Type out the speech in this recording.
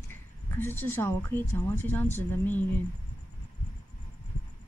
可是至少我可以掌握这张纸的命运。